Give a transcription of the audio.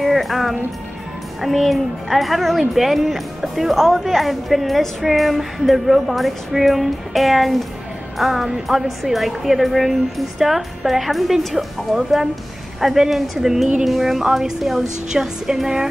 I mean, I haven't really been through all of it. I've been in this room, the robotics room, and obviously like the other rooms and stuff, but I haven't been to all of them. I've been into the meeting room, obviously I was just in there.